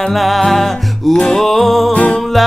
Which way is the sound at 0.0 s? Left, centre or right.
Centre.